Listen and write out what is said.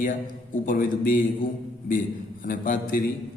ગયા, ઉપર વધ્યું 2 એકુ 2 અને 5 તેરી.